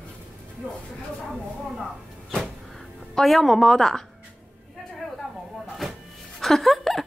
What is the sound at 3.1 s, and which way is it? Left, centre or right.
Speech, centre.